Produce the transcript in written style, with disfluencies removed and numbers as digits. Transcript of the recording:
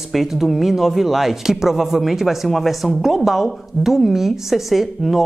Respeito do Mi 9 Lite, que provavelmente vai ser uma versão global do Mi CC 9.